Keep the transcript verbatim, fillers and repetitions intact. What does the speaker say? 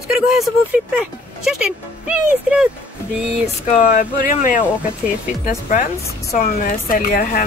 Ska du gå och hälsa på Frippe? Kerstin! Hej Strutt! Vi ska börja med att åka till Fitness Brands som säljer.